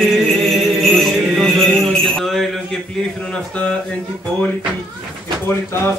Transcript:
Προσήλθον το οίνον και το έλαιον και πλήθυνον αυτά εν τη πόλει ταύτη.